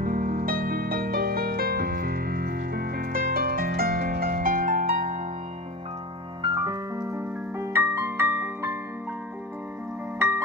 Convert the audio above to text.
(no speech)